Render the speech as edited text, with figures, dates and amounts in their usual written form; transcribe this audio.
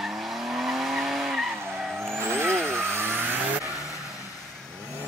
(no speech)